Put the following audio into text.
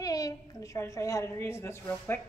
Hey, I'm going to try to show you how to use this real quick.